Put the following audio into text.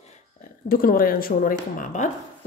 دوك نوريكم مع بعض.